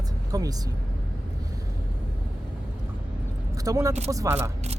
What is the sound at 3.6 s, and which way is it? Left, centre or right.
Speech, centre.